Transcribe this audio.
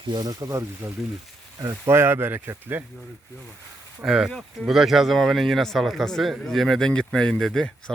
Ya ne kadar güzel değil mi? Evet, bayağı bereketli. Görüntüye bak. Evet. Bu da Kazım abinin yine salatası. Yemeden gitmeyin dedi.